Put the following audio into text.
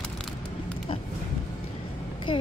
Okay.